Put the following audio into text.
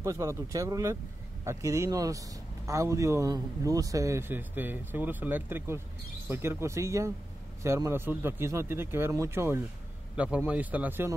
Pues para tu Chevrolet, aquí dinos audio, luces, seguros eléctricos, cualquier cosilla, se arma el asunto. Aquí eso tiene que ver mucho la forma de instalación.